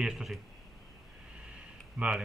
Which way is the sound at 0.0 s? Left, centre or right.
Centre.